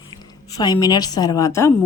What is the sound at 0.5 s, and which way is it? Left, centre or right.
A woman's voice, centre.